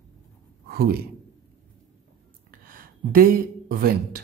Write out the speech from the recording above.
हुए। They went.